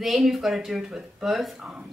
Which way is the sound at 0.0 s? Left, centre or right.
Centre.